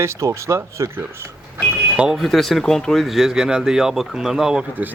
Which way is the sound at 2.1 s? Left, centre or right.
Centre.